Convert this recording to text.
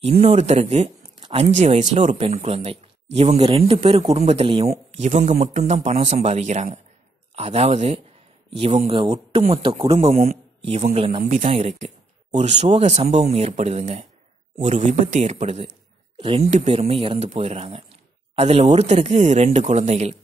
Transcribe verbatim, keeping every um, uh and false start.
இன்னொருத்தருக்கு அஞ்சு வயசுல ஒரு பெண் குழந்தை. இவங்க ரெண்டு பேரும் குடும்பத்திலையும் இவங்க மட்டும்தான் பணம் சம்பாதிக்கிறாங்க. அதாவது இவங்க ஒட்டுமொத்த குடும்பமும் இவங்களை நம்பி தான் இருக்கு. ஒரு சோக சம்பவம் ஏற்படுதுங்க, ஒரு விபத்து ஏற்படுது. ரெண்டு பேருமே இறந்து போயிடுறாங்க. அதுல ஒருத்தருக்கு ரெண்டு குழந்தைகள்.